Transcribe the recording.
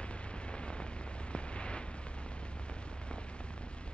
(no speech)